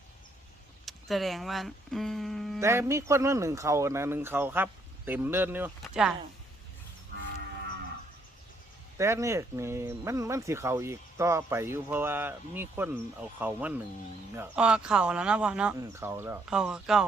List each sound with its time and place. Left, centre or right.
0.9 s speech: centre
2.6 s speech: centre
9.0 s speech: centre